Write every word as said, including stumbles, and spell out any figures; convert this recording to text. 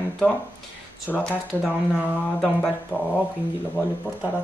Ce l'ho aperto da, una, da un bel po', quindi lo voglio portare a